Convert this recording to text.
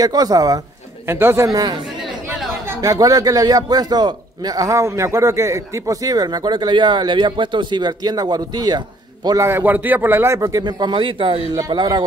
Cosa va. Entonces me acuerdo que le había puesto, me acuerdo que tipo ciber, me acuerdo que le había puesto cibertienda Guarutilla, por la Guarutilla por la Gladys, porque es bien pasmadita y la palabra.